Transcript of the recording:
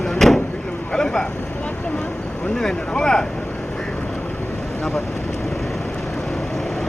கிளம்பா. ஒன்றும் வேண்டாம். போங்க. நான் பார்த்து.